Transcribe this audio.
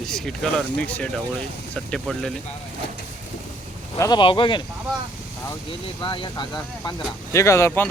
Biscuit colour mix आहे, ढवळे चट्टे पडलेले. दादा, भाव काय गेले? भाव गेले बा 1015. 1015.